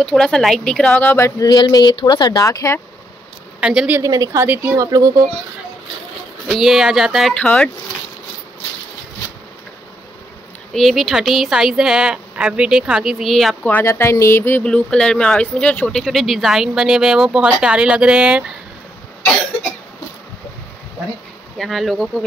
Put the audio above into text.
थोड़ा सा लाइट दिख रहा होगा बट रियल में ये थोड़ा सा डार्क है। एंड जल्दी जल्दी मैं दिखा देती हूँ आप लोगों को। ये आ जाता है थर्ड, ये भी 30 साइज़ है, एवरीडे खाकीज। ये आपको आ जाता है navy blue colour में और इसमें जो छोटे छोटे डिज़ाइन बने हुए हैं वो बहुत प्यारे लग रहे हैं। यहाँ लोगों को।